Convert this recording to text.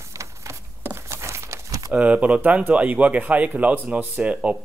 Por lo tanto, al igual que Hayek, Lao Tzu no se